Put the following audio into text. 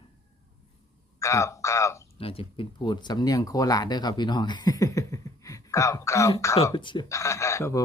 ครับ ครับ น่าจะเป็นพูดสำเนียงโคราชเด้อครับพี่น้อง ครับ ครับ ครับ ครับผม